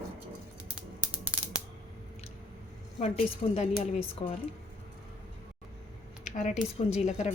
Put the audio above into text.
1 tea spoon ధనియాలు వేసుకోవాలి. అర టీ స్పూన్ జీలకర్ర.